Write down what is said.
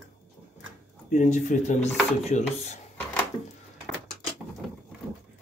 Birinci filtremizi söküyoruz.